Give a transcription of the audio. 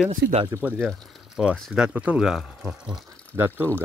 Na cidade, você pode ver, ó, cidade para todo lugar, ó, ó, cidade para todo lugar.